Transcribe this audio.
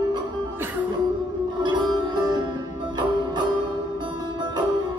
(no speech)